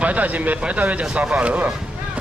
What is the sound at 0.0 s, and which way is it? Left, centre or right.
Speech, right.